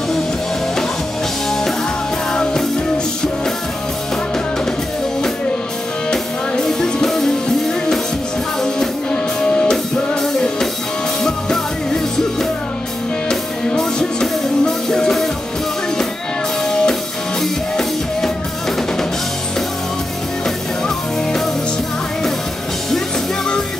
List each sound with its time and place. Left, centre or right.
2.3 s music: centre
6.5 s music: centre
16.6 s music: centre